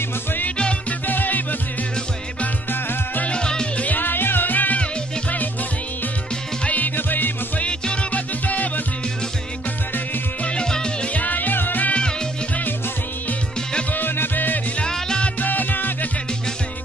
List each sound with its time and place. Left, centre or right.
0.6 s music: left
1.0 s music: left
2.7 s music: left
3.3 s music: centre
3.8 s music: left
6.6 s music: left
7.6 s music: left
10.4 s music: centre
11.1 s music: left
13.9 s music: left
14.8 s music: centre
15.4 s music: left